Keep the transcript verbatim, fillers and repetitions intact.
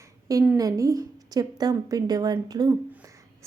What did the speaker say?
ఎన్నని చెప్తాం పిండి వంటలు.